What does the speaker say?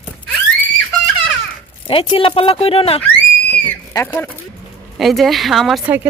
এই চিল্লাপাল্লা কইরো না এখন। এই যে আমার সাইকেল।